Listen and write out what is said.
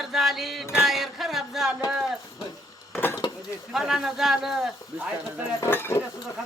झाली, टायर खराब झालं, फलानं झालं. सुद्धा.